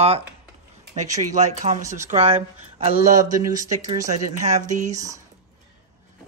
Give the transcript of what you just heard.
Make sure you like, comment, subscribe. I love the new stickers. I didn't have these.